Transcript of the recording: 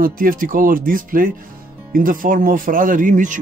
A TFT color display in the form of radar image.